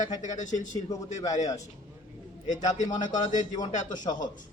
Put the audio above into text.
খাইতে খাইতে সেই শিল্পপতি বাইরে আসে। এই জাতি মনে করে যে জীবনটা এত সহজ।